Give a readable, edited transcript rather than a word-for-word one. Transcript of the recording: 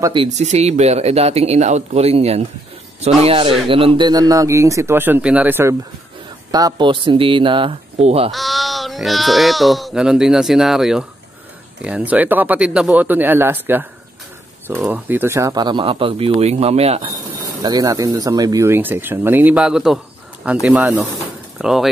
Kapatid, si Saber, eh dating ina-out ko rin yan. So nangyari, ganun din ang naging sitwasyon, pina-reserve. Tapos hindi na kuha. Ayan, so eto, ganun din ang senaryo. Ayan, so ito kapatid na buo to ni Alaska. So dito siya para makapag-viewing. Mamaya, lagay natin dun sa may viewing section. Maninibago to, antimano. Pero okay.